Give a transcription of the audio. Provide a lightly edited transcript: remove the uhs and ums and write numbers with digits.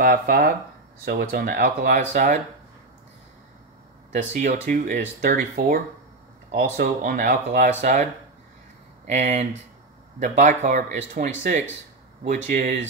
5.5, so it's on the alkali side. The CO2 is 34, also on the alkali side. And the bicarb is 26, which is